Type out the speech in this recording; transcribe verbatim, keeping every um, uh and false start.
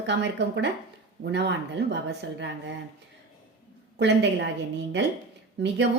கொடுக்காம இருக்கவங்க கூட குணவான்கள் பாபா சொல்றாங்க. குழந்தைகளாகிய நீங்கள் மிகவும்.